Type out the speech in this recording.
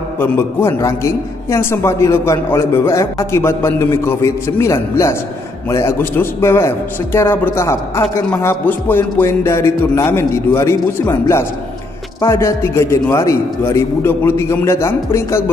Pembekuan ranking yang sempat dilakukan oleh BWF akibat pandemi COVID-19. Mulai Agustus, BWF secara bertahap akan menghapus poin-poin dari turnamen di 2019. Pada 3 Januari 2023 mendatang, peringkat